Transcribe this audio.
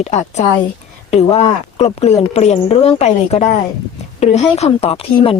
ดอัดใจ หรือว่ากลบเกลื่อนเปลี่ยนเรื่องไปเลยก็ได้ หรือให้คำตอบที่มัน